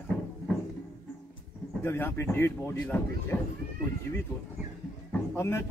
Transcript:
जब यहाँ पे डेड बॉडी लाते थे तो जीवित होता। अब मैं।